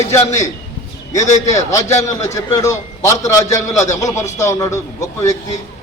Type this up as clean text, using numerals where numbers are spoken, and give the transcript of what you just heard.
వైద్యాన్ని ఏదైతే రాజ్యాంగంలో చెప్పాడో భారత రాజ్యాంగంలో అది అమలు పరుస్తూ ఉన్నాడు. గొప్ప వ్యక్తి.